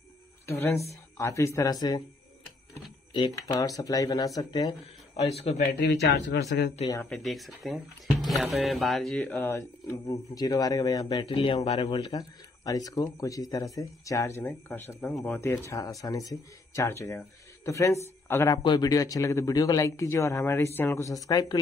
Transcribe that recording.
तो फ्रेंड्स, आप इस तरह से एक पावर सप्लाई बना सकते हैं और इसको बैटरी भी चार्ज कर सकते हैं। तो यहाँ पे देख सकते हैं, यहाँ पे मैं 0-12 का यहाँ बैटरी लिया हूँ 12 वोल्ट का, और इसको कुछ इस तरह से चार्ज में कर सकता हूँ। बहुत ही अच्छा आसानी से चार्ज हो जाएगा। तो फ्रेंड्स, अगर आपको ये वीडियो अच्छा लगे तो वीडियो को लाइक कीजिए और हमारे इस चैनल को सब्सक्राइब कर।